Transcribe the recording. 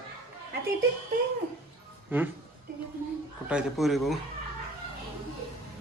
आता ते. कुठं आहे ते पोरी बघू.